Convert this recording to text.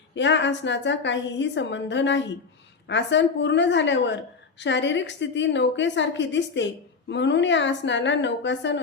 या आसनाचा काहीही संबंध नाही. आसन पूर्ण झाल्यावर शारीरिक स्थिती नौकेसारखी दिसते, म्हणून या आसनाला नौकासन.